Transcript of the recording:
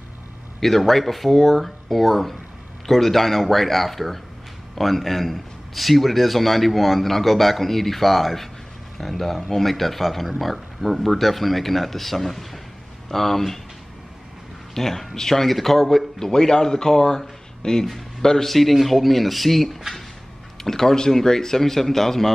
Either right before or go to the dyno right after and see what it is on 91. Then I'll go back on ED5 and we'll make that 500 mark. We're definitely making that this summer. Yeah, just trying to get the car, the weight out of the car. I need better seating, hold me in the seat. The car's doing great, 77,000 miles.